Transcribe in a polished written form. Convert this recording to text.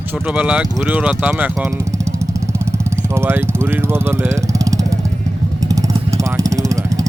ছোটবেলায় ঘুড়ি ওড়াতাম, এখন সবাই ঘুড়ির বদলে পাখি উড়ায়।